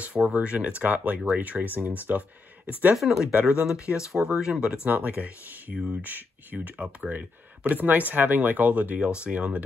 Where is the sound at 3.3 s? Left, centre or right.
Right.